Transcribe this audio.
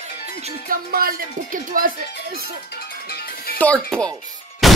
Chuta madre, ¿por qué tú haces eso? Dark Pulse.